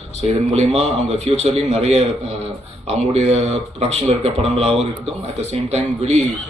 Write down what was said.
So இதன் மூலயமா அவங்க ஃப்யூச்சர்லேயும் நிறைய அவங்களுடைய ப்ரொடக்ஷனில் இருக்க படங்களாகவும் இருக்கட்டும், at the same time வெளி.